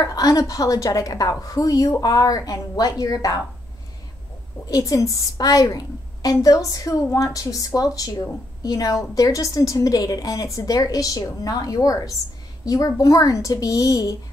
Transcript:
Unapologetic about who you are and what you're about. It's inspiring. And those who want to squelch you, you know, they're just intimidated, and it's their issue, not yours. You were born to be